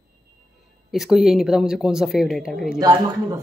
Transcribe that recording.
इसको ये नहीं पता मुझे कौन सा फेवरेट है। दाल मखनी।